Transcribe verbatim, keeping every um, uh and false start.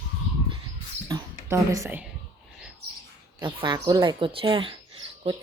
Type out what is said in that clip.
เอาต่อไปใส่ ก็ฝากกดไลค์กดแชร์กด